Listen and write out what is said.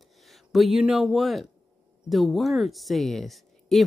But you know what? The word says, if